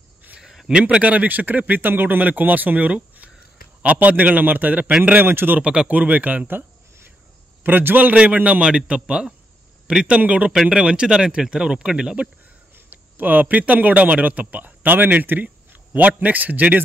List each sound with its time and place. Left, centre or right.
0.4 s a sound: centre
0.8 s speech: right
5.2 s a man's voice: right
5.6 s a man's voice: centre
5.9 s speech: right
7.6 s a man's voice: right; by 12.2 s centre
12.7 s a man's voice: right